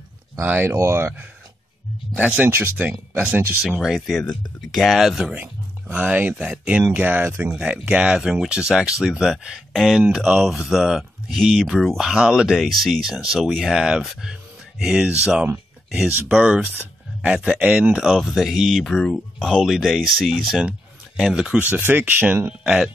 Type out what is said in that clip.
Right? Or that's interesting. That's interesting right there. The gathering, right? That ingathering, that gathering, which is actually the end of the Hebrew holiday season. So we have his birth at the end of the Hebrew holy day season and the crucifixion at